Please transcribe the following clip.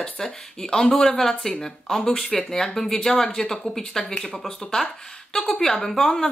I on był rewelacyjny, on był świetny. Jakbym wiedziała, gdzie to kupić, tak wiecie, po prostu tak, to kupiłabym, bo on